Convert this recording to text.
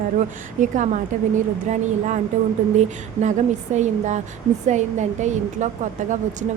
ఇక ఆ మాట విని రుద్రాణి ఇలా అంటూ ఉంటుంది, నగ మిస్ అయ్యిందా? మిస్ అయ్యిందంటే ఇంట్లో కొత్తగా వచ్చిన.